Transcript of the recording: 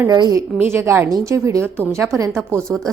मंडळी, मी जे गार्डनिंगचे व्हिडिओ तुमच्यापर्यंत पोचवत.